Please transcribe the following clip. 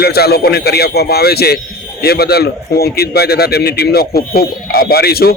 ચાલકોને કરી આપવામાં આવે છે. એ બદલ હું અંકિતભાઈ તથા તેમની ટીમનો ખૂબ ખૂબ આભારી છું.